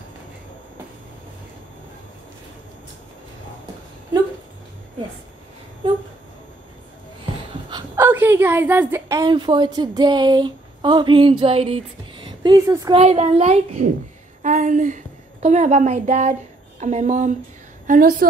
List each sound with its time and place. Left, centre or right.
7.7 s a woman's voice: centre
13.0 s a woman's voice: right